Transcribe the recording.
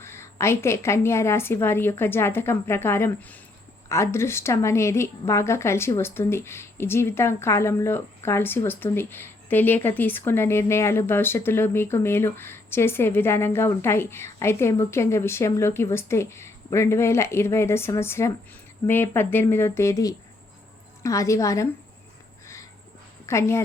అయితే కన్యా రాశి వారి యొక్క జాతకం ప్రకారం అదృష్టం అనేది బాగా కలిసి వస్తుంది. జీవితం కాలంలో కలిసి వస్తుంది. తెలియక తీసుకున్న నిర్ణయాలు భవిష్యత్తులో మీకు మేలు చేసే విధానంగా ఉంటాయి. అయితే ముఖ్యంగా విషయంలోకి వస్తే 2025 సంవత్సరం మే 18వ తేదీ ఆదివారం కన్యా.